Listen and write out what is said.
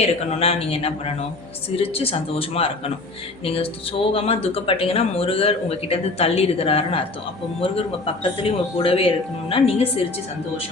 இருக்கணும்னா நீங்கள் என்ன பண்ணணும்? சிரித்து சந்தோஷமாக இருக்கணும். நீங்கள் சோகமாக துக்கப்பட்டீங்கன்னா முருகர் உங்ககிட்ட இருந்து தள்ளி இருக்கிறாருன்னு அர்த்தம். அப்போ முருகர் உங்கள் பக்கத்துலேயும் உங்கள் கூடவே இருக்கணும்னா நீங்கள் சிரித்து சந்தோஷமாக.